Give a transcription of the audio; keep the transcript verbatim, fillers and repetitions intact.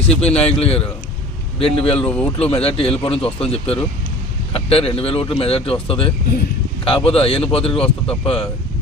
YCP నాయకులు గారు రెండు వేల ఓట్లు మెజార్టీ ఏలేశ్వరం నుంచి వస్తుందని చెప్పారు. కరెక్టే, రెండు వేల ఓట్లు మెజార్టీ వస్తుంది. కాకపోతే అయ్యన్న పాత్రుడికి వస్తుంది తప్ప.